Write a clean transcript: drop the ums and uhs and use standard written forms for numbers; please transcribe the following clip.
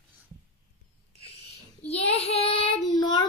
ये है।